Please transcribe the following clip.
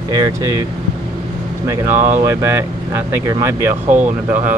There too. It's making it all the way back. And I think there might be a hole in the bellhousing.